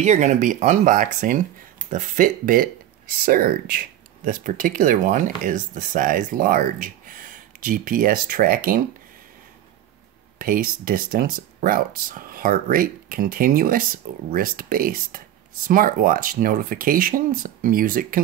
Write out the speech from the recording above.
We are going to be unboxing the Fitbit Surge. This particular one is the size large. GPS tracking, pace, distance, routes, heart rate, continuous, wrist-based, smartwatch notifications, music.